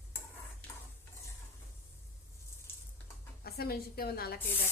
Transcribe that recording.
ಹಸಿಮೆಣ್ಸಿನ್ಕಾಯಿ ಒಂದು 4-5.